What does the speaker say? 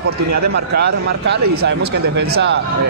Oportunidad de marcar, marcar, y sabemos que en defensa